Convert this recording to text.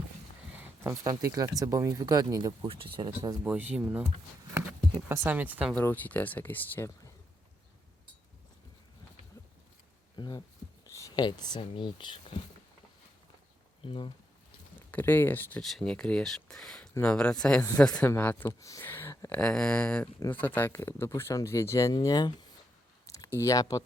Tam w tamtej klatce było mi wygodniej dopuszczać, ale teraz było zimno. Chyba samiec tam wróci teraz, jak jest ciepły. No, siedź, samiczka. No, kryjesz czy nie kryjesz? No, wracając do tematu. No to tak, dopuszczam dwie dziennie i ja.